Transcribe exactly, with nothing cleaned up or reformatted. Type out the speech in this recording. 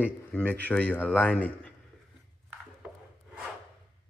You make sure you align it.